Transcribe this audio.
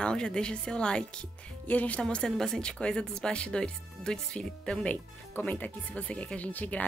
Já deixa seu like. E a gente tá mostrando bastante coisa dos bastidores do desfile também. Comenta aqui se você quer que a gente grave.